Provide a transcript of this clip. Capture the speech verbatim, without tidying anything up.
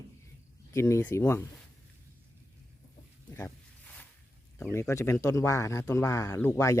กินนีสีม่วง นะครับ ตรงนี้ก็จะเป็นต้นว่านะต้นว่าลูกว่า